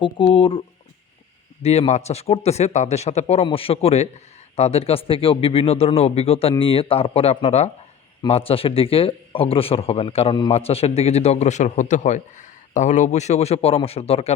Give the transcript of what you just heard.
পুকুর দিয়ে মাছ চাষ করতেছে তাদের সাথে পরামর্শ করে তাদের কাছ থেকেও বিভিন্ন ধরনের অভিজ্ঞতা নিয়ে তারপরে আপনারা মাছ চাষের দিকে অগ্রসর হবেন। কারণ মাছ চাষের দিকে যদি অগ্রসর হতে হয় তাহলে অবশ্যই অবশ্যই পরামর্শের দরকার।